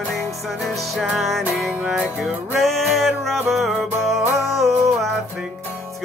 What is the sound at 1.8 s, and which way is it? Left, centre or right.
Music, centre.